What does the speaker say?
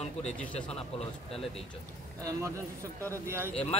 Registration Apollo ହସ୍ପିଟାଲରେ ଦେଇଛନ୍ତି। Emergency ସେକ୍ଟରରେ ଦିଆହେଇଛି।